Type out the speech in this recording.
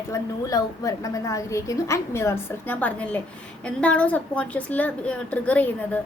New love വരണമെന്ന് ആഗ്രഹിക്കുന്നു. And mirror self, ഞാൻ പറഞ്ഞില്ലേ, എന്താണോ സബ് കോൺഷ്യസിൽ ട്രിഗർ ചെയ്യുന്നത്.